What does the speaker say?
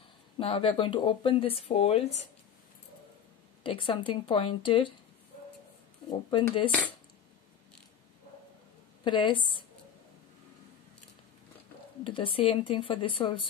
Now we are going to open these folds. Take something pointed, open this, press, do the same thing for this also.